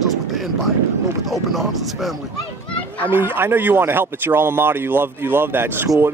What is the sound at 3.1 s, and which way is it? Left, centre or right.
A man's voice, right.